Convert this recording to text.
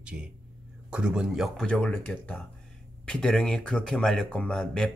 그룹은 역부족을 느꼈다. 피데령이 그렇게 말렸건만 몇.